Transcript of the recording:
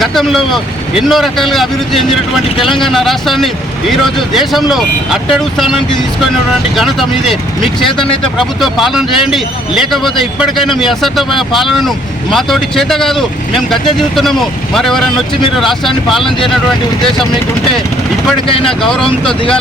గతంలో ఎన్నో రకాలుగా అభివృద్ధి చెందినటువంటి తెలంగాణ రాష్ట్రాన్ని ఈరోజు దేశంలో అట్టడుగు స్థానానికి తీసుకున్నటువంటి ఘనత మీదే. మీకు చేతనైతే ప్రభుత్వ పాలన చేయండి, లేకపోతే ఇప్పటికైనా మీ అసత్య పాలనను మాతోటి చేత కాదు, మేము గద్దె దిగుతున్నాము. మరి ఎవరైనా వచ్చి మీరు రాష్ట్రాన్ని పాలన చేయనటువంటి ఉద్దేశం మీకు ఉంటే ఇప్పటికైనా గౌరవంతో దిగాలి.